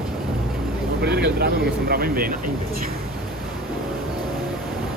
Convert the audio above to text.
Per dire che il drago non mi sembrava in vena, e invece.